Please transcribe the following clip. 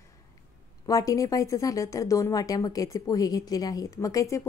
वाटीने पाहायचं झालं तर 2 वाट्या मक्याचे पोहे घेतलेले आहेत. मक्याचे